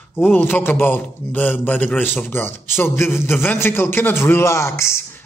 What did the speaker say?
We will talk about that by the grace of God. So the ventricle cannot relax.